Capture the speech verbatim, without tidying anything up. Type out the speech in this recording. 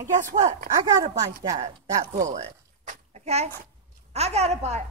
And guess what? I gotta bite that, that bullet. Okay? I gotta bite.